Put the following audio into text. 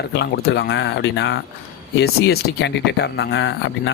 யாருக்கெல்லாம் கொடுத்துருக்காங்க அப்படின்னா, எஸ்சி எஸ்டி கேண்டிடேட்டாக இருந்தாங்க அப்படின்னா.